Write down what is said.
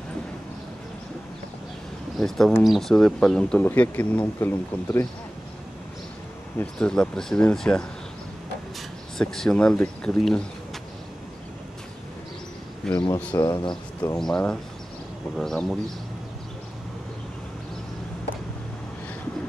Está un museo de paleontología que nunca lo encontré. Esta es la presidencia seccional de Krill. Vemos a las tarahumaras o rarámuris.